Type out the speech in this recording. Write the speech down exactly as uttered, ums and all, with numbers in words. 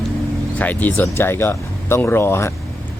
ใครที่สนใจก็ต้องรอฮะ